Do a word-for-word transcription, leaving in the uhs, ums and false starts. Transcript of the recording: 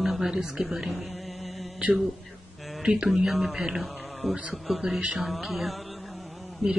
Virus के बारे में जो पूरी दुनिया में फैला और सबको परेशान किया। मेरे।